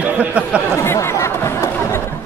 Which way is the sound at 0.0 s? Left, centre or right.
Centre.